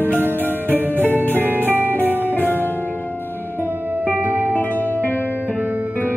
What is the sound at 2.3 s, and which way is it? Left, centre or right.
Music, left.